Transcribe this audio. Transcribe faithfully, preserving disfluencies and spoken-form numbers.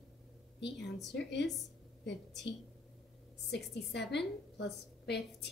The answer is fifteen. sixty-seven plus fifteen.